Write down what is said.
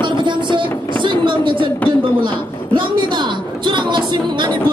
तर्फग्यामसे सिङ मामगेचेन पिन्बा मुला। ह्राङनीदा चुह्रङ् लसीन ङनी।